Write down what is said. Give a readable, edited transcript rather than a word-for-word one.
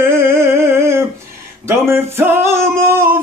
Da me tamo.